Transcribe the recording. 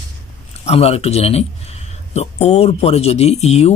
আমরা আরেকটু জেনে নিই। তো ওর পরে যদি ইউ